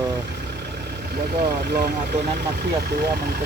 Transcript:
แล้วก็ลองเอาตัวนั้นมาเทียบดูว่ามันจะ